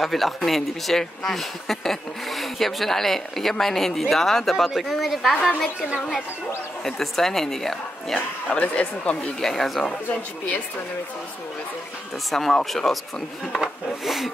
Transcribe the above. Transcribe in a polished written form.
Will auch ein Handy. Michelle? Nein. Ich habe schon alle, ich habe mein Handy da, der Patrick. Wenn wir den Baba mitgenommen hätten. Hättest du ein Handy gehabt. Ja, aber das Essen kommt eh gleich, also. Da ist ein GPS drin, damit sie wissen, wo wir sind. Das haben wir auch schon rausgefunden.